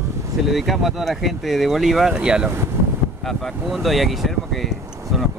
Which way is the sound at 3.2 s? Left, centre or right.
Centre.